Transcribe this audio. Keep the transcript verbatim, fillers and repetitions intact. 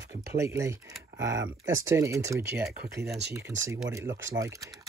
Completely. Um, let's turn it into a jet quickly then so you can see what it looks like.